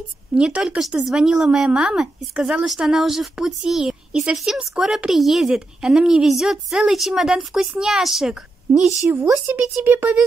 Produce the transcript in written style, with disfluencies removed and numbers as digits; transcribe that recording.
Мне только что звонила моя мама и сказала, что она уже в пути и совсем скоро приедет, и она мне везет целый чемодан вкусняшек. Ничего себе тебе повезло!